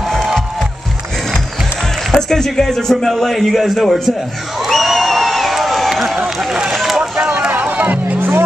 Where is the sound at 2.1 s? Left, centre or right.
Centre.